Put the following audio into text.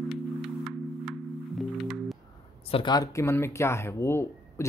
सरकार के मन में क्या है, वो।